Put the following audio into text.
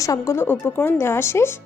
সবগুলো উপকরণ দেওয়া শেষ।